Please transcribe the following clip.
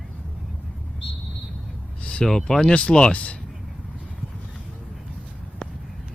Все, понеслась.